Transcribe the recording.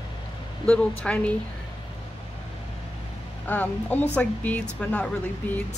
Little tiny, almost like beads, but not really beads.